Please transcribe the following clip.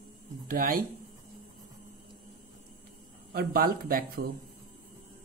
Dry or bulk backflow.